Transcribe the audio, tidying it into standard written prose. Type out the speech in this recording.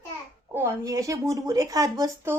ओ, आम्ही असे मुरमुरे खात बसतो.